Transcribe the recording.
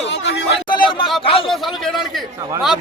Solve చేయడానికి.